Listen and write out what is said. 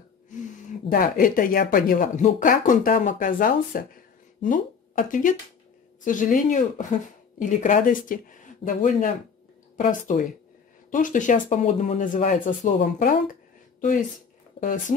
Да, это я поняла. Но как он там оказался? Ну, ответ, к сожалению, или к радости, довольно простой. То, что сейчас по-модному называется словом пранк, то есть